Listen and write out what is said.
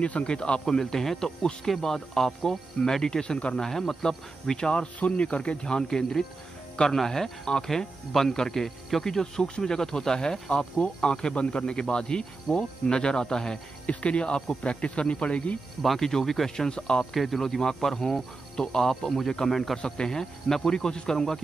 संकेत आपको मिलते हैं तो उसके बाद आपको मेडिटेशन करना है, मतलब विचार शून्य करके ध्यान केंद्रित करना है आंखें बंद करके, क्योंकि जो सूक्ष्म जगत होता है आपको आंखें बंद करने के बाद ही वो नज़र आता है। इसके लिए आपको प्रैक्टिस करनी पड़ेगी। बाकी जो भी क्वेश्चंस आपके दिलो दिमाग पर हों तो आप मुझे कमेंट कर सकते हैं। मैं पूरी कोशिश करूंगा कि।